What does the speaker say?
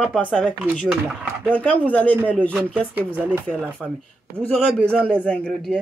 On va passer avec le jaune là. Donc quand vous allez mettre le jaune, qu'est-ce que vous allez faire, la famille? Vous aurez besoin des ingrédients.